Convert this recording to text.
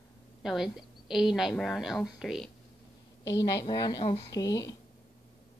No, it's A Nightmare on Elm Street. A Nightmare on Elm Street.